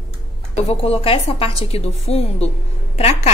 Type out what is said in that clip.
Eu vou colocar essa parte aqui do fundo pra cá.